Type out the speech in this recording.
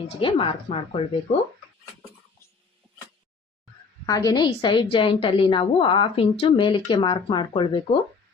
ಇಂಚ್ಗೆ mark ಮಾಡ್ಕೊಳ್ಬೇಕು. ಹಾಗೆಯೇ ಈ ಸೈಡ್ ಜಾಯಿಂಟಲ್ಲಿ ನಾವು ಹಾಫ್ ಇಂಚು ಮೇಲಕ್ಕೆ ಮಾರ್ಕ್ ಮಾಡ್ಕೊಳ್ಬೇಕು.